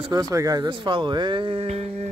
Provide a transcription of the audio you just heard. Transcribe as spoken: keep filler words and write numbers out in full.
Let's go this way, guys. Let's follow it.